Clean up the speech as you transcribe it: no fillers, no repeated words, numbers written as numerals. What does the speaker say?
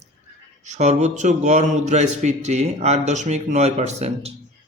সর্বোচ্চ গড় মুদ্রাস্ফীতি 8.9%।